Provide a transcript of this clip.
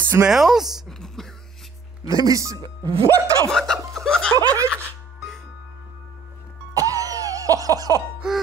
Smells? Let me smell. What the fuck?